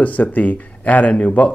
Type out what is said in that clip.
Is hit the add a new